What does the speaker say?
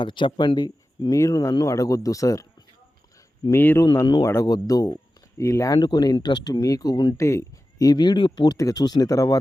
నాకు చెప్పండి. మీరు నన్ను అడగొద్దు సార్, మీరు నన్ను అడగొద్దు. ఈ ల్యాండ్ కొనే ఇంట్రెస్ట్ మీకు ఉంటే ఈ వీడియో పూర్తిగా చూసిన తర్వాత.